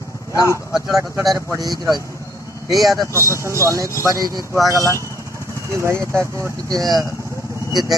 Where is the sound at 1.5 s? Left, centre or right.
Right.